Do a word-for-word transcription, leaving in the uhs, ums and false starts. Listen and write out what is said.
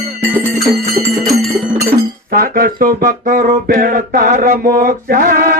ಸಾಕಷ್ಟು ಭಕ್ತರು ಬೇಡ್ತಾರ ಮೋಕ್ಷ.